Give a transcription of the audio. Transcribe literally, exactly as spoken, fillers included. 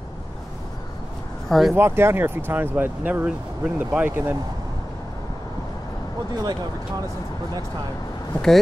All right. We've walked down here a few times, but never ridden the bike. And then we'll do like a reconnaissance for next time. Okay.